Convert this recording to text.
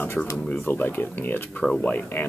Counter removal by giving it pro-white and